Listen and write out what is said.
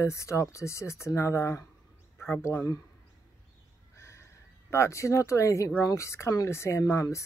Stopped. It's just another problem. But she's not doing anything wrong. She's coming to see her mum.